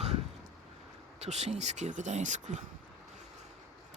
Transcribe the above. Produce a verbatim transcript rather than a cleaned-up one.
Tuszyński w Gdańsku.